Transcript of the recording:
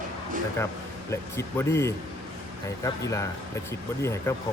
นะครับ และคิดบ่ดีให้กับอีหล่า และคิดบ่ดีให้กับครอบ